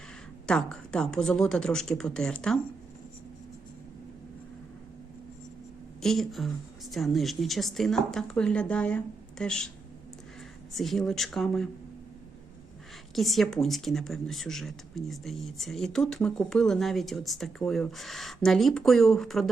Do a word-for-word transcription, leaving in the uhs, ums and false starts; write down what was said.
Так, так, позолота трошки потерта. І ця нижня частина так виглядає теж з гілочками. Якийсь японський, напевно, сюжет, мені здається. І тут ми купили навіть от з такою наліпкою.